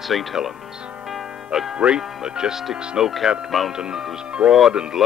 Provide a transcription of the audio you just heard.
St. Helens, a great majestic snow-capped mountain whose broad and